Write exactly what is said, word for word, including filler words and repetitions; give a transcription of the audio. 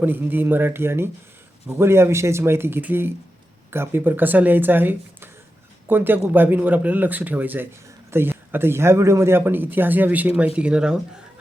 आपण हिंदी, मराठी आणि भूगोल या विषयाची माहिती घेतली का पेपर कसा लिहायचा आहे, कोणत्या बाबींवर आपल्याला लक्ष ठेवायचं आहे. आता ह्या आता ह्या व्हिडिओमध्ये आपण इतिहास याविषयी माहिती घेणार आहोत.